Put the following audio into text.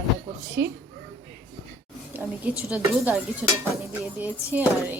রান্না করছি। আমি কিছুটা দুধ আর কিছুটা পানি দিয়ে দিয়েছি। আর